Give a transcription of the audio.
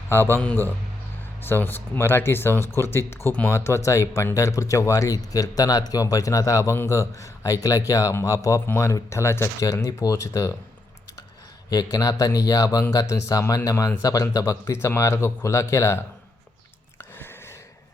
हा अभंग मराठी संस्कृतीत खूप महत्त्वाचा आहे. पंढरपूरच्या वारीत, कीर्तनात किंवा भजनात हा अभंग ऐकला की आपोआप मन विठ्ठलाच्या चरणी पोहोचतं. एकनाथांनी या अभंगातून सामान्य माणसापर्यंत भक्तीचा मार्ग खुला केला.